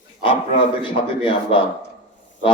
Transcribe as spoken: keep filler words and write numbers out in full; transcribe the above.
আপনাদের সাথে নিয়ে আমরা।